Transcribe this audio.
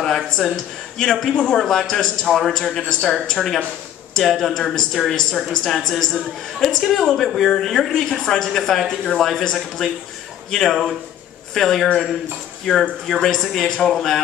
Products, and you know, people who are lactose intolerant are going to start turning up dead under mysterious circumstances, and it's going to be a little bit weird, and you're going to be confronting the fact that your life is a complete, you know, failure, and you're basically a total mess.